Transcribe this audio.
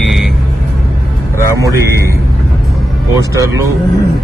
రాముడి పోస్టర్లు.